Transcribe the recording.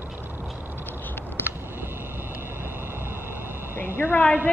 Change your rising.